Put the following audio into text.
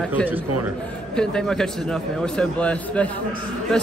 Coach's corner. Couldn't thank my coaches enough, man. We're so blessed. Best.